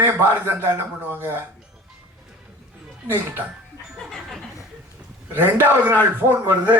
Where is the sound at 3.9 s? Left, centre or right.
Centre.